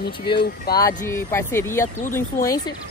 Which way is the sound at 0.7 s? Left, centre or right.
Centre.